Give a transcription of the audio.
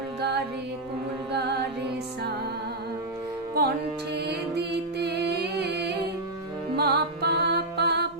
গা রে কোমল গা রে সা, কণ্ঠে দিতে মা পা পা।